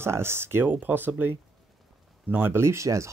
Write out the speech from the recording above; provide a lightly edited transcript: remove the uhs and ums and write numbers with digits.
Is that a skill, possibly? No, I believe she has